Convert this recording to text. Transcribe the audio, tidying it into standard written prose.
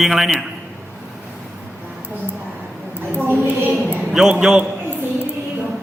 ลิงอะไรเนี่ย โยกโยก